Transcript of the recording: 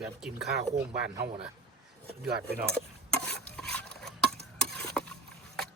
แบบกินข้าวโค้งบ้านเฮานะ สุดยอดพี่น้อง